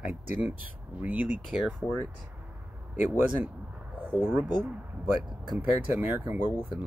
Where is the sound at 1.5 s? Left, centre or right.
Centre.